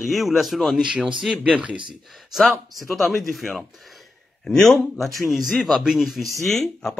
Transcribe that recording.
ولا selon un échéancier bien précis. Ça, c'est totalement différent. اليوم, la Tunisie va bénéficier, à